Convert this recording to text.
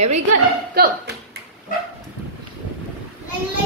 Very good. Go.